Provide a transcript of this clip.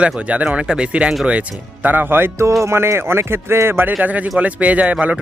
দেখো, যাদের অনেকটা বেশি র্যাঙ্ক রয়েছে তারা হয়তো মানে অনেক ক্ষেত্রে বাড়ির কাছাকাছি কলেজ পেয়ে যায়, ভালো।